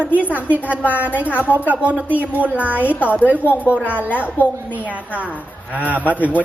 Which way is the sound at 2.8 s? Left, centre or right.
Left.